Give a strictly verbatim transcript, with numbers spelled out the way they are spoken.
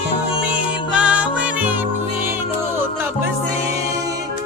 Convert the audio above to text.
हुई बावरी मैं तो तब से।